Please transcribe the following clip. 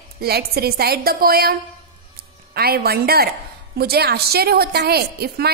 Let's recite the poem. I wonder, मुझे आश्चर्य होता है, if my